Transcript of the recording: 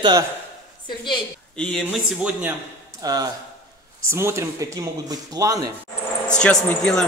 Это Сергей. И мы сегодня смотрим, какие могут быть планы. Сейчас мы делаем.